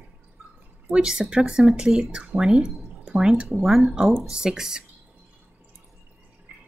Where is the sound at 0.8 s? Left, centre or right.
Centre.